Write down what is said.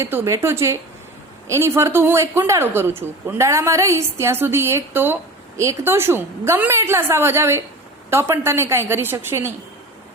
તું બેઠો છે એની ફરતું હું એક કુંડાળું કરું છું. કુંડાળામાં રહીશ ત્યાં સુધી એક તો શું, ગમે એટલા સાવજ આવે તો પણ તને કાંઈ કરી શકશે નહીં.